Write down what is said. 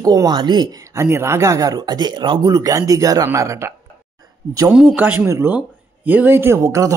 కోవాలి అని రాగా గారు, అదే రాహుల్ గాంధీ గారు అన్నారట. జమ్మూ కాశ్మీర్లో ఏవైతే ఉగ్రదాడులు